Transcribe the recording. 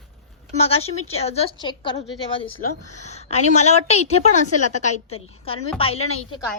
मगाशी मी just check करत होते तेव्हा दिसलं आणि मला वाटतं इथे पण असेल आता काहीतरी, कारण मी पाहिलं नाही इथे काय.